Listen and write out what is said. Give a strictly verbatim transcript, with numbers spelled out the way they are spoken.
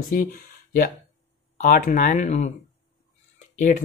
सी ये आठ nine eight.